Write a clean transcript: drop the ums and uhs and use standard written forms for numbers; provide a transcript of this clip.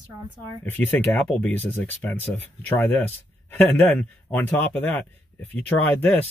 Restaurants are. If you think Applebee's is expensive, try this. And then on top of that, if you tried this,